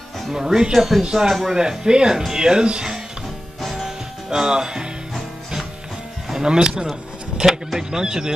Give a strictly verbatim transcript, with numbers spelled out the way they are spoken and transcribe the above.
I'm gonna reach up inside where that fin is, uh, and I'm just gonna take a big bunch of this.